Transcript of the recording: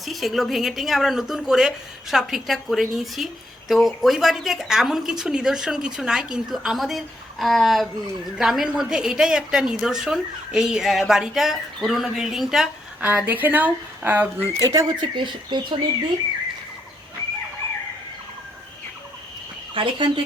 সেগুলো ভেঙে টেঙে আমরা নতুন করে সব ঠিকঠাক করে নিয়েছি। তো ওই বাড়িতে এমন কিছু নিদর্শন কিছু নাই, কিন্তু আমাদের গ্রামের মধ্যে এটাই একটা নিদর্শন, এই বাড়িটা, পুরনো বিল্ডিংটা। দেখে নাও, এটা হচ্ছে পেছনের দিক, আর এখান থেকে।